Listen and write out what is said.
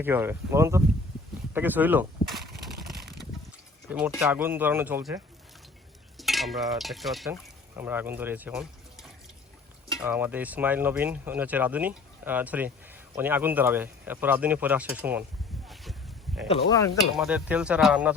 কীভাবে বলুন তো, এটা কিছু হইলো? এই মুহূর্তে আগুন ধরানো চলছে, আমরা দেখতে পাচ্ছেন আমরা আগুন ধরিয়েছি এখন। আমাদের ইসমাইল নবীন, উনি হচ্ছে রাঁধুনি, সরি উনি আগুন ধরাবে, এরপর রাঁধুনি পরে আসছে সুমন। আমাদের তেল ছাড়া রান্না।